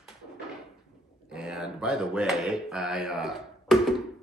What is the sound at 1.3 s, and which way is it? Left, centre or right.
Speech, centre.